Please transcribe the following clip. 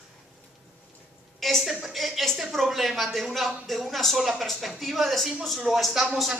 Este problema de una sola perspectiva, decimos, lo estamos